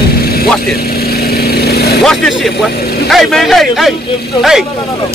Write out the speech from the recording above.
Watch this. Watch this shit, boy. Hey, man, hey, hey, hey.